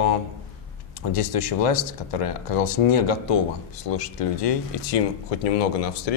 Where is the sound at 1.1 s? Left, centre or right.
Left.